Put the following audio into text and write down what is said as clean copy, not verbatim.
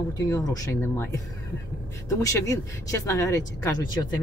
Мабуть, у нього грошей немає. Тому що він, чесно кажучи, оце.